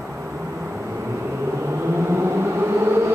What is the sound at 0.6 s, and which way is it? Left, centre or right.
Vehicle, right.